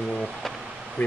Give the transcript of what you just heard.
We'll